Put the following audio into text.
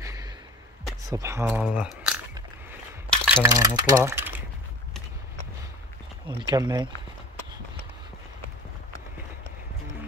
سبحان الله. خلينا نطلع ونكمل.